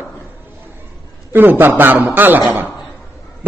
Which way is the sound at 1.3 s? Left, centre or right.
Right.